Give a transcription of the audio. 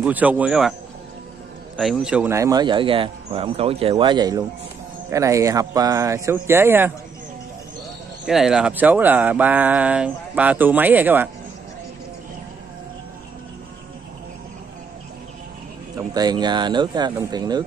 Su rồi các bạn. Đây su nãy mới dở ra và ống khối chơi quá dày luôn. Cái này hộp số chế ha. Cái này là hộp số là ba tua mấy rồi các bạn. Đồng tiền nước, đồng tiền nước.